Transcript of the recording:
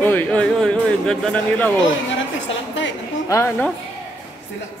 Uy, uy, uy, uy, ang ganda ng ilaw, oh. Uy, ngaran to, stalactite. Ano? Ah, ano?